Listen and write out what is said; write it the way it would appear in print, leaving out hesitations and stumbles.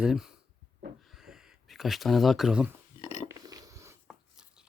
Edelim. Birkaç tane daha kıralım.